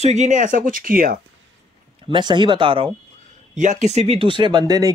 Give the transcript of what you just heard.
Swiggy ने ऐसा कुछ किया, मैं सही बता रहा हूँ, या किसी भी दूसरे बंदे ने।